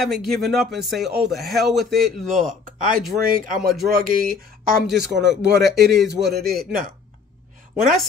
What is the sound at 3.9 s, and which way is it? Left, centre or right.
Speech, right.